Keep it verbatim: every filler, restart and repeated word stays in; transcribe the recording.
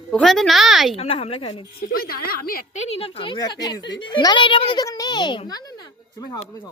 ওখানে তো নাই। আমরা হামলা খাই নিচ্ছি। ওই দাঁড়া, আমি একটাই নিলাম। আমি একটাই নিচ্ছি। না না, এটার মধ্যে তো নেই। না না না। তুমি খাও, তুমি খাও।